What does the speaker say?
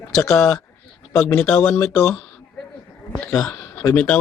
Tsaka pag binitawan mo ito, teka, pag binitawan